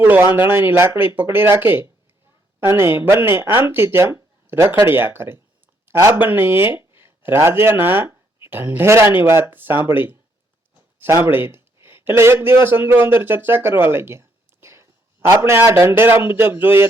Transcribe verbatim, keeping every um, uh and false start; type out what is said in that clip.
આંધળાની લાકડી પકડી રાખે અને બંને આમથી તેમ રખડ્યા કરે. આ બંનેએ રાજાના ઢંઢેરાની વાત સાંભળી સાંભળી હતી, એટલે એક દિવસ અંદરો અંદર ચર્ચા કરવા લાગ્યા, આપણે આ ઢંઢેરા મુજબ જોઈએ.